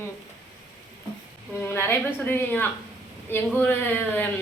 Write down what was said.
நிறைய பேர் சொல்லியிருக்கீங்க தான் எங்கள் ஊர்.